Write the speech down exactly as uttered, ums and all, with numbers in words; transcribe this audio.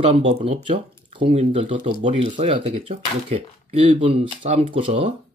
법은 없죠. 국민들도 또 머리를 써야 되겠죠. 이렇게 일 분 삶고서.